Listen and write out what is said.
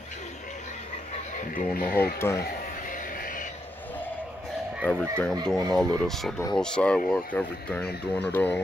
I'm doing the whole thing. Everything, I'm doing all of this. So the whole sidewalk, everything, I'm doing it all.